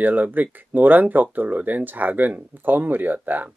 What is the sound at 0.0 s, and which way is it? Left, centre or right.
Speech, right.